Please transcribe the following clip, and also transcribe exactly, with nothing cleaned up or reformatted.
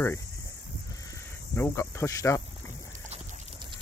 It all got pushed up.